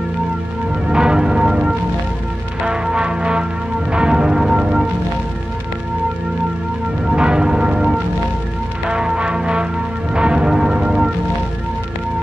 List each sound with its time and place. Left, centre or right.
0.8 s church bell: centre
2.6 s music: centre
3.9 s church bell: centre
7.1 s church bell: centre
8.8 s music: centre
10.1 s bell: centre